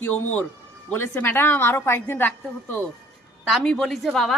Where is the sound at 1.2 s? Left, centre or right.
Left.